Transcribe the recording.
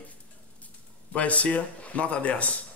Vai ser nota 10.